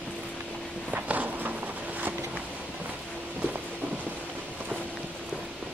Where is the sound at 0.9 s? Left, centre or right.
Right.